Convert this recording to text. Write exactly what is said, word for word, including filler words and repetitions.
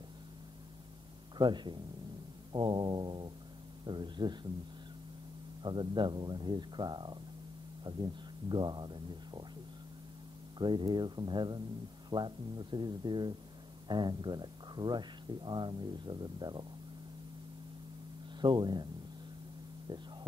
Crushing all the resistance of the devil and his crowd against God and his forces. Great hail from heaven flattened the cities of the earth and going to crush the armies of the devil. So ends this.